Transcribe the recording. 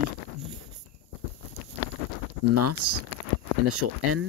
Nos, initial N.